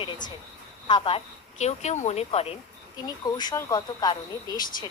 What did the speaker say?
ছেড়েছেন। আবার কেউ কেউ মনে করেন তিনি কৌশলগত কারণে দেশ।